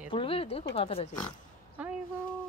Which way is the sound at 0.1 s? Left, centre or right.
Centre.